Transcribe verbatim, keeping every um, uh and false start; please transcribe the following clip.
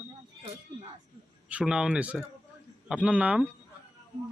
আসলো, শোনা আসলো। শোনাও নিছে। আপনার নাম?